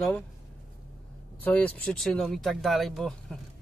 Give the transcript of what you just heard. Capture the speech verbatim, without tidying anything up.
Co jest przyczyną i tak dalej, bo